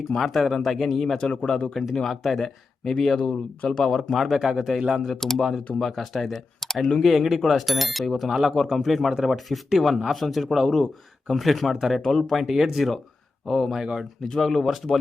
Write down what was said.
ಮಾಡ್ತಾ ಇದ್ದಾರೆ ಅಂತ. ಅಗೇನ್ ಈ ಮ್ಯಾಚಲ್ಲೂ ಕೂಡ ಅದು ಕಂಟಿನ್ಯೂ ಆಗ್ತಾ ಇದೆ. ಮೇ ಬಿ ಅದು ಸ್ವಲ್ಪ ವರ್ಕ್ ಮಾಡಬೇಕಾಗುತ್ತೆ, ಇಲ್ಲಾಂದರೆ ತುಂಬ ಅಂದರೆ ತುಂಬ ಕಷ್ಟ ಇದೆ. ಆ್ಯಂಡ್ ಲುಂಗಿ ಎಂಗಿಡಿ ಕೂಡ ಅಷ್ಟೇ. ಸೊ ಇವತ್ತು 4 ಓವರ್ ಕಂಪ್ಲೀಟ್ ಮಾಡ್ತಾರೆ, but 51 half century ಕೂಡ ಅವರು ಕಂಪ್ಲೀಟ್ ಮಾಡ್ತಾರೆ, 12.80. Oh my God, ನಿಜವಾಗ್ಲೂ ವರ್ಸ್ಟ್ ಬಾಲಿಂಗ್.